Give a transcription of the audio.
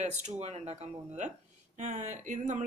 Stew ആണ് ഉണ്ടാക്കാൻ പോകുന്നത്. ഇത് നമ്മൾ